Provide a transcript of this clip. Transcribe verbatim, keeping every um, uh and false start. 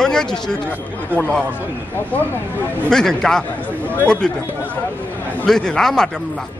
Onye jisi ike ụlọ ọrụ. N'ihi nke ahụ, obi dị m ụtọ n'ihi na amadị m na.